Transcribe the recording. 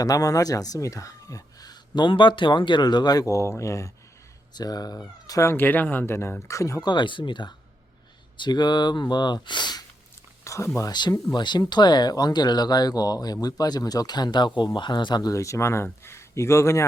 남아나지 않습니다. 예. 논밭에 왕겨를 넣어가지고, 예, 토양 개량하는 데는 큰 효과가 있습니다. 지금 심토에 왕겨를 넣어가지고, 예, 물 빠짐을 좋게 한다고 뭐 하는 사람들도 있지만은 이거 그냥.